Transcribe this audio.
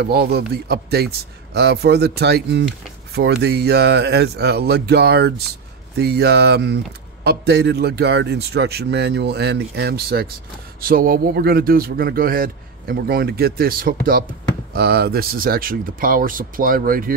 All of the updates for the Titan, for the LaGards, the updated LaGard instruction manual, and the AMSECs. So what we're going to do is we're going to go ahead and we're going to get this hooked up. This is actually the power supply right here.